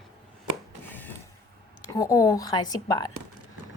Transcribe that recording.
โอโอขาย10 บาท